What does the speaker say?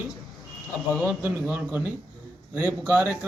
ఆ భగవంతుని కోరుకొని రేపు కార్యక్రమం.